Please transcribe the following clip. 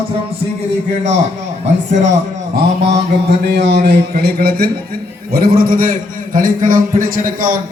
മാത്രം സ്വീകരിക്കേണ്ട മത്സര മാമാങ്കം തന്നെയാണ് കളിക്കളത്തിൽ. ഒരു പുറത്തത് കളിക്കളം പിടിച്ചെടുക്കാൻ.